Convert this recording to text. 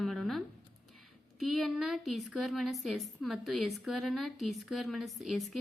ಮಾಡೋಣ. ಟಿಯನ್ನು T square minus S ಮತ್ತು S ಸ್ಕ್ವೇರನ್ನು T square minus ಎಸ್ಗೆ.